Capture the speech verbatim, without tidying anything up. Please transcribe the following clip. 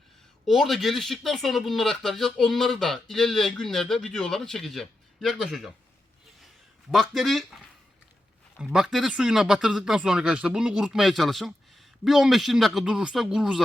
Orada geliştikten sonra bunları aktaracağız. Onları da ilerleyen günlerde videolarını çekeceğim. Yaklaş hocam. Bakteri bakteri suyuna batırdıktan sonra arkadaşlar bunu kurutmaya çalışın. Bir on beş yirmi dakika durursa kurur zaten.